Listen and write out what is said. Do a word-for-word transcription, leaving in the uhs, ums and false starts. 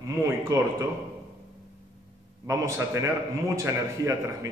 Muy corto, vamos a tener mucha energía transmitida.